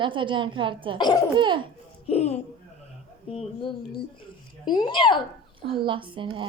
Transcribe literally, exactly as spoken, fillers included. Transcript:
Atacağın kartı. Tüh. No. Allah seni.